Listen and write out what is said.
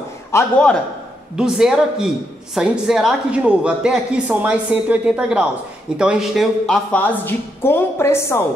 Agora, do zero aqui, se a gente zerar aqui de novo, até aqui são mais 180 graus. Então a gente tem a fase de compressão.